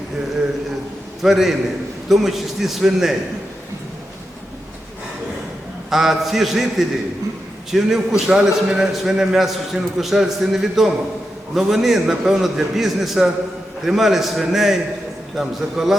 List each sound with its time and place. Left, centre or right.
1.2 s a man's voice: centre
5.9 s a man's voice: centre